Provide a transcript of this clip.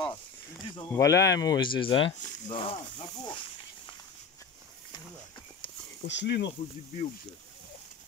Валяем его здесь, да? Да. Пошли нахуй, дебил, блядь.